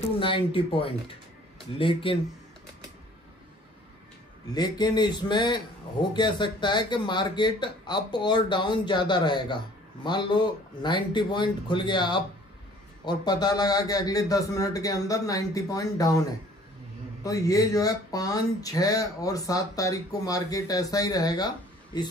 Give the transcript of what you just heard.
To 90 point. लेकिन इसमें हो क्या सकता है कि मार्केट अप और डाउन ज़्यादा रहेगा। मान लो 90 पॉइंट खुल गया अप और पता लगा कि अगले 10 मिनट के अंदर 90 पॉइंट डाउन है, तो ये जो है 5, 6 और 7 तारीख को मार्केट ऐसा ही रहेगा। इस।